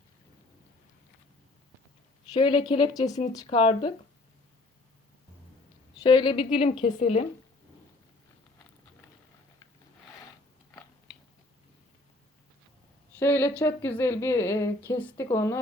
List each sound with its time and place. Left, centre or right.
2.3 s a woman's voice: centre
6.0 s a woman's voice: centre
13.1 s speech: centre